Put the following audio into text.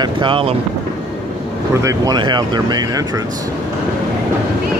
That column where they'd want to have their main entrance.